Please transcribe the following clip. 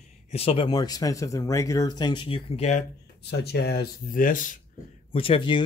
It's a little bit more expensive than regular things you can get, such as this, which I've used.